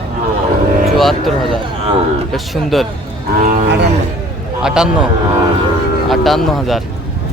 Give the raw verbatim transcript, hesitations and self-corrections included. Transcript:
চুয়াত্তর হাজার, বেশ সুন্দর। আটান্ন, আটান্ন হাজার।